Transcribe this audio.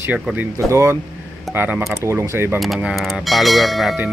Share ko din to doon para makatulong sa ibang mga follower natin.